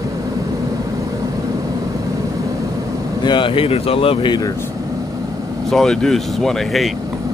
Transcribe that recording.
Yeah, haters. I love haters. That's all they do is just want to hate.